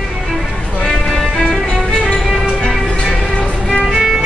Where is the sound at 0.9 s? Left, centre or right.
Centre.